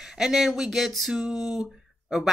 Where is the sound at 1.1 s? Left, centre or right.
Centre.